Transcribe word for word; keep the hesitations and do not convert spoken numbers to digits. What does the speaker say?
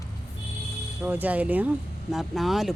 ரோஜா இலையும் நாலு.